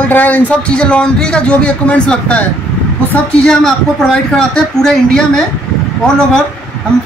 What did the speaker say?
Dryer, इन सब चीज़ें, laundry का जो भी इक्विपमेंट्स लगता है वो सब चीज़ें हम आपको प्रोवाइड कराते हैं पूरे इंडिया में, ऑल ओवर। हम।